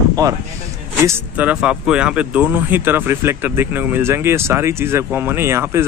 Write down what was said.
और इस तरफ आपको यहाँ पे दोनों ही तरफ रिफ्लेक्टर देखने को मिल जाएंगे। ये सारी चीज़ें कॉमन है। यहाँ पे।